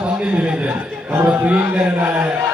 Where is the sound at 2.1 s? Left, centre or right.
Right.